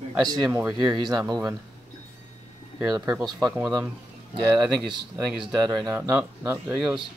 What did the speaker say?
I see him over here. He's not moving. Here, the purple's fucking with him. Yeah, I think he's dead right now. No, no, there he goes.